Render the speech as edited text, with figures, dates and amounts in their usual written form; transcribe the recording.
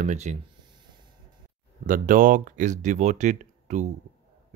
Damaging. The dog is devoted to.